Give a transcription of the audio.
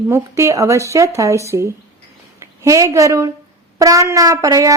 મુક્તિ અવશ્ય થાય છે. હે ગરુડ, પ્રાણના પર્યાય.